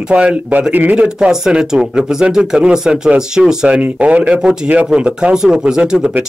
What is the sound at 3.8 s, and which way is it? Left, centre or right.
Speech, right.